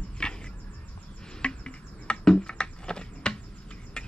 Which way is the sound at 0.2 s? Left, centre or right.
Left.